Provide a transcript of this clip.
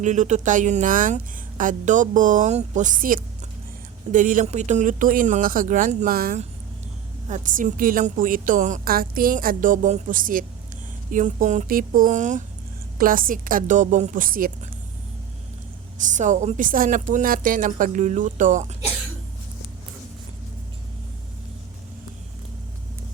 Magluluto tayo ng adobong pusit. Madali lang po itong lutuin, mga ka-grandma. At simple lang po ito ang ating adobong pusit. Yung pong tipong classic adobong pusit. So, umpisahan na po natin ang pagluluto.